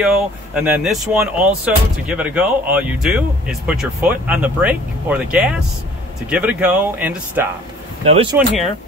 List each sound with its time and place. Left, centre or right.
0.0 s speech: centre
8.0 s speech: right